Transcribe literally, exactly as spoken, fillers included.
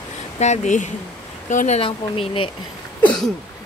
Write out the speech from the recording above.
Daddy, ikaw na lang pumili.